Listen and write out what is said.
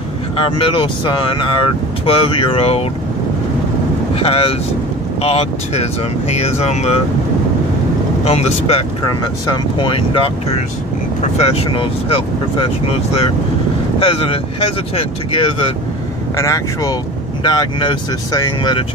Our middle son, our 12-year-old, has autism. He is on the spectrum at some point. Doctors and professionals, health professionals, they're hesitant to give an actual diagnosis, saying that a